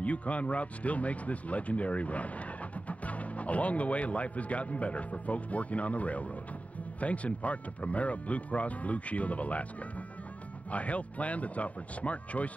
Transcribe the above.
Yukon route still makes this legendary run. Along the way, life has gotten better for folks working on the railroad, thanks in part to Premera Blue Cross Blue Shield of Alaska, a health plan that's offered smart choices.